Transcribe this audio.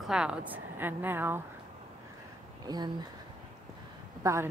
Clouds, and now in about an